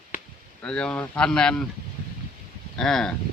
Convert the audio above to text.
เราจะมาพันแนน